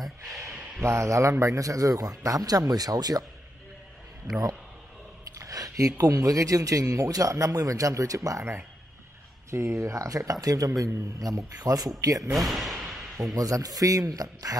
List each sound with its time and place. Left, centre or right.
0.8 s speech: right
5.3 s speech: right
9.8 s speech: right
12.3 s a sound: centre
13.3 s speech: right